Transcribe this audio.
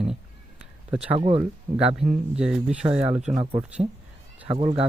তো ছাগল গাভীন যে বিষয়ে আলোচনা করছি, ছাগল।